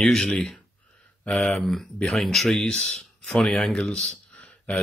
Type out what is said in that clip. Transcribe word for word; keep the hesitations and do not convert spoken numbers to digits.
Usually um, behind trees, funny angles. Uh,